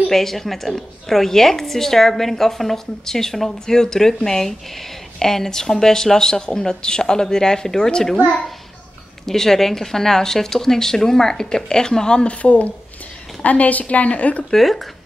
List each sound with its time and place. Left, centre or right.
0.1 s a woman's voice: centre
9.2 s a woman's voice: centre
12.4 s a woman's voice: left
14.5 s speech: centre